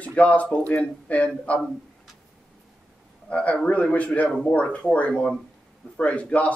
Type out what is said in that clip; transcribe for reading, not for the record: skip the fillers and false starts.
The gospel, and I really wish we'd have a moratorium on the phrase gospel.